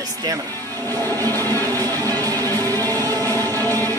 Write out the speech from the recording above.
Stamina.